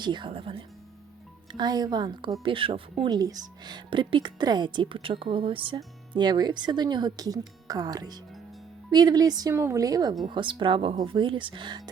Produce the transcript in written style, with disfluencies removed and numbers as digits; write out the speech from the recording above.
Їхали вони. А Іванко пішов у ліс, припік третій пучок волосся, явився до нього кінь карий. Він вліз йому в ліве вухо, з правого виліз.